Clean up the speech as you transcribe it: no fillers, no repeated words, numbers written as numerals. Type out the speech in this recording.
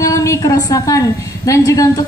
Mengalami kerosakan dan juga untuk